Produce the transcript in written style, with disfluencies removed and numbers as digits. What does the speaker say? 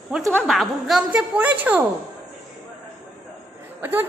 ও তোমার বাবুর গামছা পরেছো? ও তোমার।